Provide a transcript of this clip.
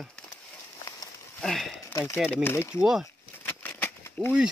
Vành xe để mình lấy chúa. Ui.